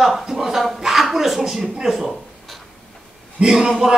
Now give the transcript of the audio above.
북한 사람 막 뿌려. 서울시에 뿌렸어. 미군은 뭐라.